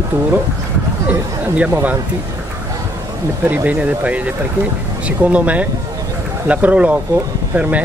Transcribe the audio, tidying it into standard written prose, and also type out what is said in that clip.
Futuro e andiamo avanti per il bene del paese, perché secondo me la Proloco per me